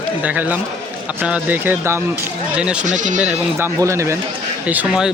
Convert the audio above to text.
দেখাইলাম, আপনারা দেখে দাম জেনে শুনে কিনবেন এবং দাম বলে নেবেন। এই সময়।